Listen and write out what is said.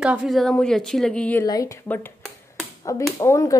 काफ़ी ज़्यादा मुझे अच्छी लगी ये लाइट, बट अभी ऑन कर।